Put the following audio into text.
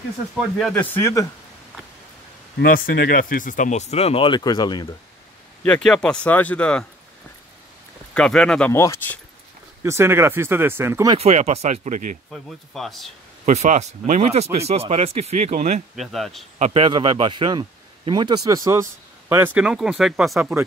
Aqui vocês podem ver a descida. Nosso cinegrafista está mostrando, olha que coisa linda. E aqui a passagem da Caverna da Morte. E o cinegrafista descendo. Como é que foi a passagem por aqui? Foi muito fácil. Foi fácil? Mas muitas pessoas parece que ficam, né? Verdade. A pedra vai baixando e muitas pessoas parece que não conseguem passar por aqui.